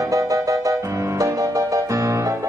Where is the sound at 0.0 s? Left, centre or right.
Right.